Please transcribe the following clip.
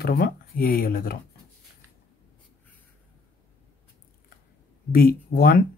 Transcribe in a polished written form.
அப்புறமா ஏ எழுதுகிறோம். B 1.